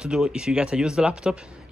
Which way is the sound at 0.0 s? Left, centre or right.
Centre.